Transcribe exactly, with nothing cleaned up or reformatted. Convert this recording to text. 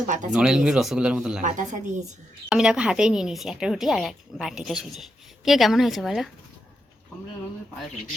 নলেন গুড়ের রসগোল্লার মতন লাগে। বাতাসা দিয়েছি আমি, দেখো হাতেই নিয়ে নিয়েছি একটা রুটি আর এক বাটিতে সুজি। কে কেমন হয়েছে বলো?